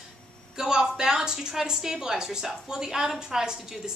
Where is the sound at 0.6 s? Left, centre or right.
Centre.